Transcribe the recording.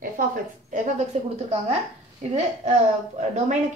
F of X, F of எக்ஸை கொடுத்துருக்காங்க. இது டொமைனை.